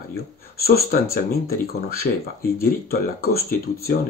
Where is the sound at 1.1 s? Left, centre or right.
Left.